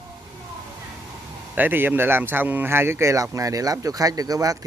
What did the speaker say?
Đấy thì em đã làm xong hai cái cây lọc này để lắp cho khách được các bác.